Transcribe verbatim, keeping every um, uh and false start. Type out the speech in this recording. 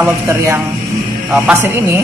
Lobster yang uh, pasir ini.